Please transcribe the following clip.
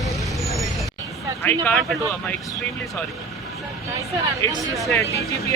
I can't do అమ్మా, extremely sorry. It's TGP.